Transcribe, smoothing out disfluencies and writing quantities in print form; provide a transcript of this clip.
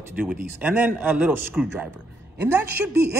To do with these. And then a little screwdriver. And that should be it.